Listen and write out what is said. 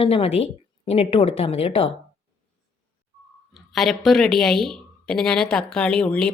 തന്നെ മതി, ഇങ്ങനെ ഇട്ട് കൊടുത്താൽ മതി കേട്ടോ. അരപ്പ് റെഡിയായി. പിന്നെ ഞാൻ തക്കാളി, ഉള്ളി,